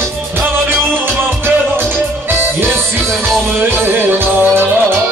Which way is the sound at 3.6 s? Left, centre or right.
Right.